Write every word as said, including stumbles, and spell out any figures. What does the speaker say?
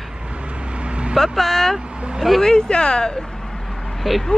Papa, hoe is dat? Hey.